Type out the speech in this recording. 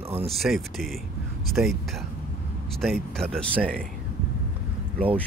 On safety, stated say.